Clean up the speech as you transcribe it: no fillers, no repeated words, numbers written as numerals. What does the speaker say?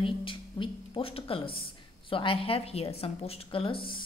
It with poster colors. So I have here some poster colors.